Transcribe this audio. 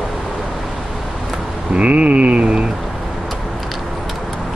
Mmm.